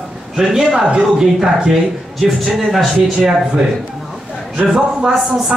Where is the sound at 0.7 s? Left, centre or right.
Right.